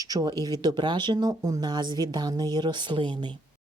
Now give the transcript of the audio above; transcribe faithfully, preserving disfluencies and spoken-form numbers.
що і відображено у назві даної рослини.